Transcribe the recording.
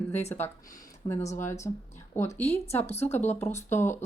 Здається, так вони називаються. От, і ця посилка була просто.